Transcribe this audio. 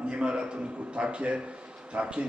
Nie ma ratunku, takie.